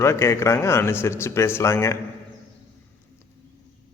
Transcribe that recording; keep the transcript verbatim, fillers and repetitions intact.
ரூபா கேட்குறாங்க, அனுசரித்து பேசலாங்க.